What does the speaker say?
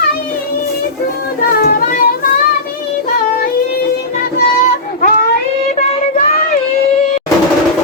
आई तुझा.